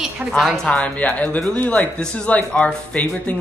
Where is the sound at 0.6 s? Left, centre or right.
Left.